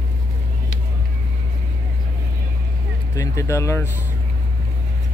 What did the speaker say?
$20.